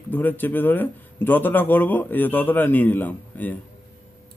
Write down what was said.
ধরে চেপে ধরে যতটা করব এই যে ততটা নিয়ে নিলাম, এই যে।